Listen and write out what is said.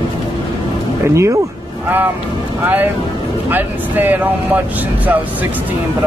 And you? I didn't stay at home much since I was 16, but